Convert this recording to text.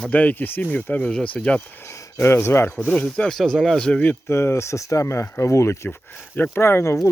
Деякі сім'ї в тебе вже сидять зверху. Друзі, це все залежить від системи вуликів. Як правильно, вулик.